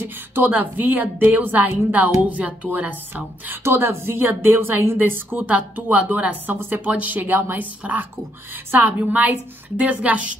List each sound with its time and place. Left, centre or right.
0.0 s a woman's voice: right
3.6 s a woman's voice: right